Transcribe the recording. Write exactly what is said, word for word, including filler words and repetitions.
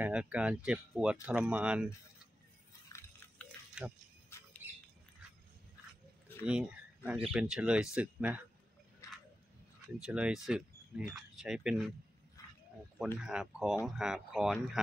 อาการเจ็บปวดทรมาน ครับ นี้น่าจะเป็นเฉลยศึกนะ เป็นเฉลยศึกนี่ใช้เป็น คนหาบของหาบขอนหา